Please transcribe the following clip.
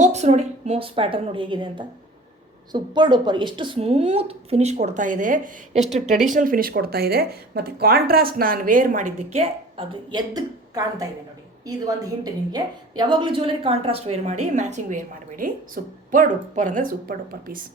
ಮೋಪ್ಸ್ ನೋಡಿ, ಮೋಪ್ಸ್ ಪ್ಯಾಟರ್ನ್ ನೋಡಿ ಹೇಗಿದೆ ಅಂತ. ಸೂಪರ್ ಡೂಪರ್, ಎಷ್ಟು ಸ್ಮೂತ್ ಫಿನಿಶ್ ಕೊಡ್ತಾ ಇದೆ, ಎಷ್ಟು ಟ್ರೆಡಿಷ್ನಲ್ ಫಿನಿಶ್ ಕೊಡ್ತಾ ಇದೆ. ಮತ್ತು ಕಾಂಟ್ರಾಸ್ಟ್ ನಾನು ವೇರ್ ಮಾಡಿದ್ದಕ್ಕೆ ಅದು ಎದ್ದು ಕಾಣ್ತಾ ಇದೆ ನೋಡಿ. ಇದು ಒಂದು ಹಿಂಟ್ ನಿಮಗೆ. ಯಾವಾಗಲೂ jewellery contrast wear ಮಾಡಿ, ಮ್ಯಾಚಿಂಗ್ ವೇರ್ ಮಾಡಬೇಡಿ. ಸೂಪರ್ ಡೂಪರ್ ಅಂದರೆ super duper piece.